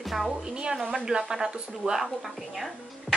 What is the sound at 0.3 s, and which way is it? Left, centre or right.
A woman's voice, centre.